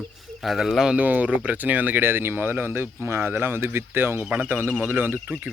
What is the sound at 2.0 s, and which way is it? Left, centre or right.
Speech, right.